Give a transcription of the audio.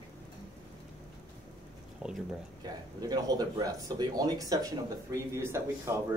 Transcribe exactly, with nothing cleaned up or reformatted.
Hold your breath. Okay, they're gonna hold their breath. So the only exception of the three views that we covered.